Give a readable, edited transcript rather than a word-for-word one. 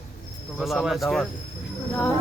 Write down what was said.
তোমরা সবাই আজকে।